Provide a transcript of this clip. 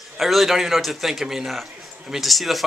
I really don't even know what to think. I mean, to see the